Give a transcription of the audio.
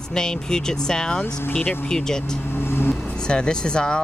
Name Puget Sounds, Peter Puget. So this is all.